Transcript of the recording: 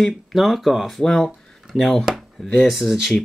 Knockoff. Well, no, this is a cheap